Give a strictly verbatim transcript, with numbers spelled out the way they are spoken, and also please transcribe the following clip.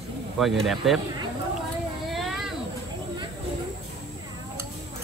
Quay người đẹp tiếp.